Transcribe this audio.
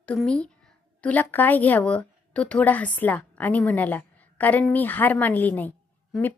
तुला काय घ्यावं? तो थोडा हसला आणि म्हणाला, कारण मी हार मानली नाही. मी.